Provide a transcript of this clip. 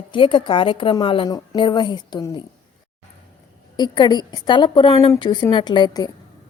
ప్రత్యేక కార్యక్రమాలను నిర్వహిస్తుంది. ఇక్కడి స్థల పురాణం చూసినట్లయితే.